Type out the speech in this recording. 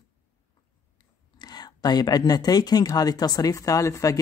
طيب، عندنا taking، هذه تصريف ثالث.